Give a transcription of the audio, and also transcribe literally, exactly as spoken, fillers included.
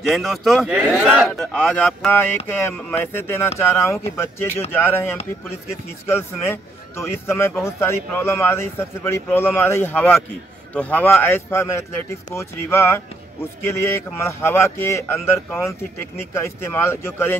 जय हिंद दोस्तों। आज आपका एक मैसेज देना चाह रहा हूं कि बच्चे जो जा रहे हैं एमपी पुलिस के फिजिकल्स में, तो इस समय बहुत सारी प्रॉब्लम आ रही। सबसे बड़ी प्रॉब्लम आ रही हवा की। तो हवा, as for my athletics coach Rewa, उसके लिए एक हवा के अंदर कौन सी टेक्निक का इस्तेमाल जो करें।